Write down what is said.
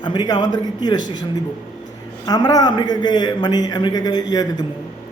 America আমাদেরকে কী restriction দিব? আমরা আমেরিকাকে মানে আমেরিকাকে ইয়ে দিতে।